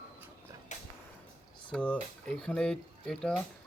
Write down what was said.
So এখানে এটা।